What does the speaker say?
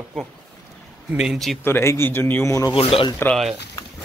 आपको मेन चीज़ तो रहेगी जो न्यू मोनोगोल्ड अल्ट्रा आया।